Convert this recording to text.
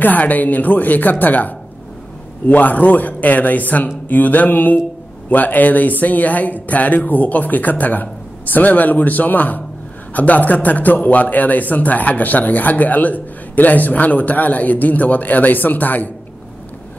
Ka hadhaynin ruuxii ka taga waa ruux eedaysan. Yudamu, waa eedaysan yahay taarikuhu, qofkii ka taga. Samee baa lagu yidhi, soo maaha? Haddaad ka tagto waad eedaysan tahay xagga sharciga, xagga Ilaahay subxaana wa tacaala iyo diinta waad eedaysan tahay.